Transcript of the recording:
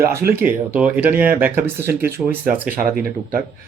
আসলে কি, তো এটা নিয়ে ব্যাখ্যা বিশ্লেষণ কিছু হয়েছে আজকে সারাদিনে টুকটাক।